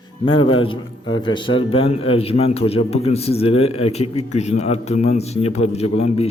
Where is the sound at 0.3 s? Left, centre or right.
Left.